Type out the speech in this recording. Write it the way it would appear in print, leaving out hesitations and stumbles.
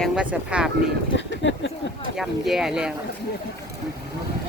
ดงว่าสภาพนี่ ย่ำแย่แล้ว